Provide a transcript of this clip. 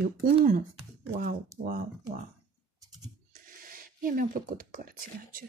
1. Wow, wow, wow. Mie mi-au plăcut cărțile acestea.